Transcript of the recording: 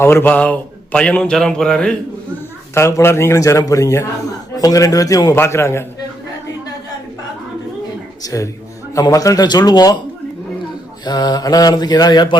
அவர் பையனும் சிரமப்படுறாரு, தகப்பனார் நீங்களும் சிரமப்படுறீங்க. உங்க ரெண்டு பேர்த்தையும் உங்க பாக்குறாங்க. சரி, நம்ம மக்கள்கிட்ட சொல்லுவோம், அன்னதானத்துக்கு ஏதாவது ஏற்பாடு.